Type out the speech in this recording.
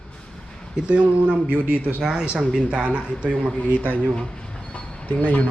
Ito yung unang view dito sa isang bintana. Ito yung makikita nyo. Tingnan nyo.